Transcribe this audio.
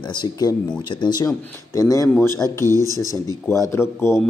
Así que mucha atención. Tenemos aquí 64,